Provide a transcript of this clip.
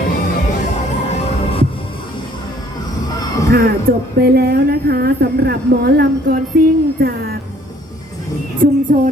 ค่ะจบไปแล้วนะคะสำหรับหมอลำกรซิ่งจาก ชุมชน